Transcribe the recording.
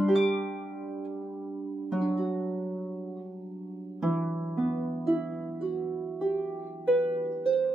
(no speech)